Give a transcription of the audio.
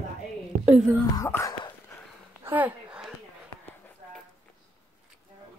Over that. Huh.